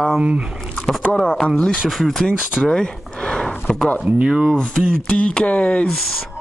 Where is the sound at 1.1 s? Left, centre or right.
Centre.